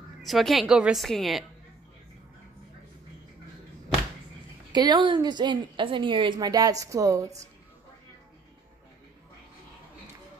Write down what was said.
So I can't go risking it. Because the only thing that's in here is my dad's clothes.